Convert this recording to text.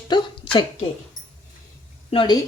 ಚಕ್ಕೆ ನೋಡಿ.